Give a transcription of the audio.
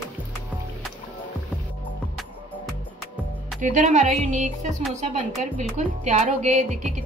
तो इधर हमारा यूनिक सा समोसा बनकर बिल्कुल तैयार हो गए। देखिए।